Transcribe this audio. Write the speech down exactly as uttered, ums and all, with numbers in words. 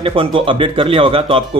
अपने फोन को अपडेट कर लिया होगा तो आपको।